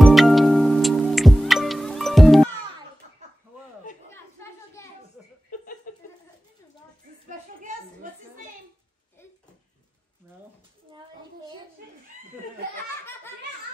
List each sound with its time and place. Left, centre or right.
0.0 s music: centre
4.1 s chatter: centre
7.2 s a sound: right
12.7 s belly laugh: centre